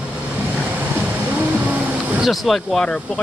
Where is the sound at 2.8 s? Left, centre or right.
Centre.